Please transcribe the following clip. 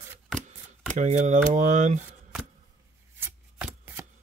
Can we get another one?